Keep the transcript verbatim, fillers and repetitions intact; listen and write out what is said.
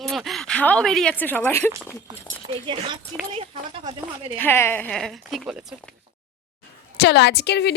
হাওয়াও বেরিয়ে যাচ্ছে সবার। এই যে হাঁটছি বলেই হাওয়াটা হজম হবে রে। হ্যাঁ হ্যাঁ, ঠিক বলেছো। চলো আজকের ভিডিও।